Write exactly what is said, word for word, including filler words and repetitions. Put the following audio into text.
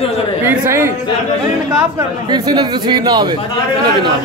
पीर सही, पीर सही, تصویر نہ آوے۔